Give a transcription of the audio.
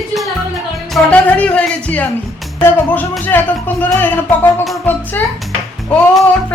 ছটা ধারি হয়ে গেছি আমি। দেখো বসে বসে এতক্ষণ ধরে এখানে পকর পকর করছে। ও।